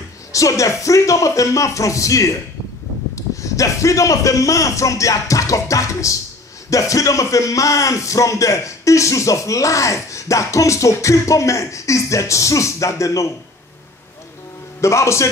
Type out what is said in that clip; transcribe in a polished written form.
So the freedom of a man from fear, the freedom of a man from the attack of darkness, the freedom of a man from the issues of life that comes to cripple men is the truth that they know. The Bible said